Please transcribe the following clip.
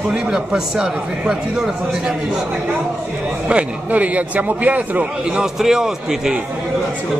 Disponibile a passare tre quarti d'ora con degli amici. Bene, noi ringraziamo Pietro, i nostri ospiti.